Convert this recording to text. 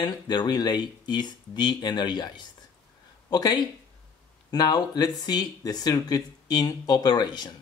The relay is de-energized. Okay, now let's see the circuit in operation.